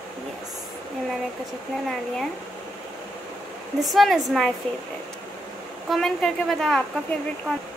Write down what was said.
Yes, ये मैंने कुछ इतने बना लिए हैं। This one is my favourite. Comment करके बताओ आपका फेवरेट कौन।